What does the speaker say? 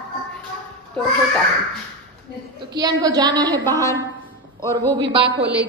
तो होता है। तो कियान को जाना है बाहर और वो भी बा को ले।